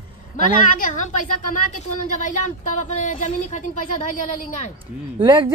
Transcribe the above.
माला आगे हम पैसा कमा के तुम जब अइला हम तब अपने जमीनी खातिर पैसा धइले लेली नहीं। ले।